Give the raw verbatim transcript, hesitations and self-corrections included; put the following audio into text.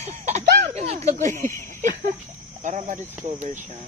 Yung itlog ko. Para ma-discover siya.